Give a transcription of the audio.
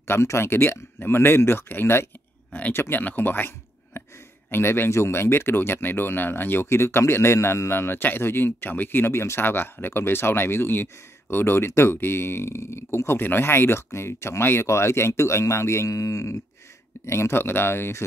Cắm cho anh cái điện, nếu mà nên được thì anh lấy, anh chấp nhận là không bảo hành. Anh lấy về anh dùng và anh biết cái đồ Nhật này đồ là nhiều khi nó cắm điện lên là chạy thôi chứ chẳng mấy khi nó bị làm sao cả. Đấy, còn về sau này ví dụ như đồ điện tử thì cũng không thể nói hay được, chẳng may có ấy thì anh tự anh mang đi, anh em thợ người ta.